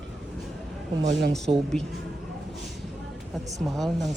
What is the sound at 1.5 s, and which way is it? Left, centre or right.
Speech, right.